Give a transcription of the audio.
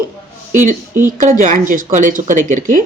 ఇక్కడ జాయిన్ చేసుకోవాలి చుక్క దగ్గరికి.